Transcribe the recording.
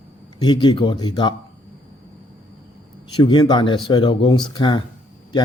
လေးကေကော်ဒေသရှုခင်းသာနဲ့ဆွယ်တော်ကုန်းစခန်း။